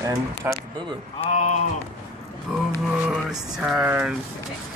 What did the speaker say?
And time for Boo Boo. Oh, Boo Boo's turn.